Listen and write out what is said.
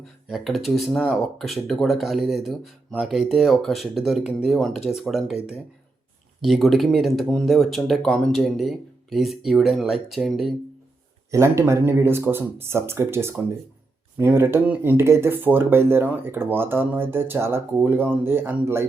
ఎక్కడ చూసినా ఒక్క షెడ్ కూడా ఖాళీ లేదు. మాకైతే ఒక షెడ్ దొరికింది వంట చేసుకోవడానికి అయితే. ఈ గుడికి మీరు ఇంతకుముందే వచ్చుంటే కామెంట్ చేయండి ప్లీజ్. ఈ వీడియోని లైక్ చేయండి. ఇలాంటి మరిన్ని వీడియోస్ కోసం సబ్స్క్రైబ్ చేసుకోండి. మేము రిటర్న్ ఇంటికైతే 4కి బయలుదేరాం. ఇక్కడ వాతావరణం అయితే చాలా కూల్గా ఉంది అండ్ లైట్.